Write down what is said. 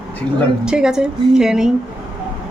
ঠিক আছে, খেয়ে নিই।